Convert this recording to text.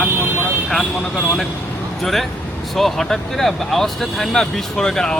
কান মনে করেন অনেক জোরে। সো হঠাৎ করে আওয়াজটা থামা বিস্ফোরকের আওয়াজ।